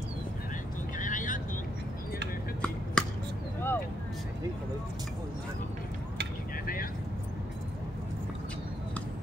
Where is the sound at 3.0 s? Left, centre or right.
Centre.